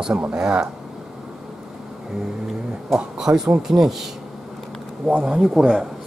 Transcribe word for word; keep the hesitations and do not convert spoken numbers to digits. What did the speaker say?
せんもんね。へえ。あ、開村記念碑。うわ、何これ。